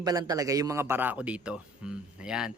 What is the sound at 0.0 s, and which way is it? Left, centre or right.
A man's voice, centre.